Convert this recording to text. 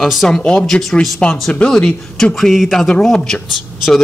some object's responsibility to create other objects. So